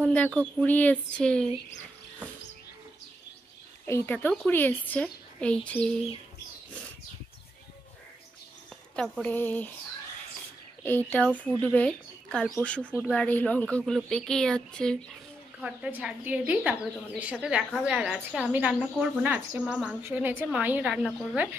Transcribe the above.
দেখো কুড়ি এসছে, এইটাতেও কুড়ি এসছে, এই যে। তারপরে এইটাও ফুটবে, কাল পরশু ফুটবে। আর এই লঙ্কাগুলো পেকে যাচ্ছে। ঘরটা ঝাড় দিয়ে দিই, তারপরে তোমাদের সাথে দেখা হবে। আর আজকে আমি রান্না করবো না, আজকে মা মাংস এনেছে, মাই রান্না করবে।